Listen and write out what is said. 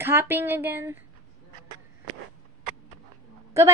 Copying again. Goodbye.